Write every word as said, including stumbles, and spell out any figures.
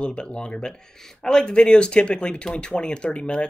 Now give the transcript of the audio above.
little bit longer, but I like the videos typically between twenty and thirty minutes.